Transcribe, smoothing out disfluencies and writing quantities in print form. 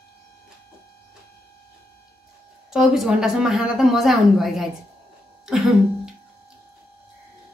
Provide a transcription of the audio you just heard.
24 घन्टासम्म खाँदा त मजा आउनु भयो गाइज।